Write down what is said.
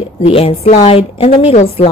the end slide, and the middle slide.